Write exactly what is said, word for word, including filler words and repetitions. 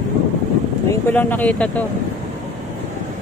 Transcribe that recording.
Ngayon ko lang nakita to.